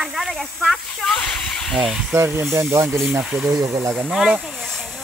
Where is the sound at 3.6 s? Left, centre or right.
Right.